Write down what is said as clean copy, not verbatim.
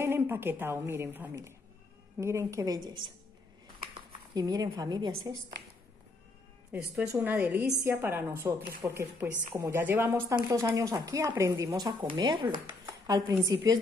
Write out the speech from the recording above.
Empaquetado, miren familia. Miren qué belleza. Y miren familia, es esto. Esto es una delicia para nosotros porque pues como ya llevamos tantos años aquí, aprendimos a comerlo. Al principio es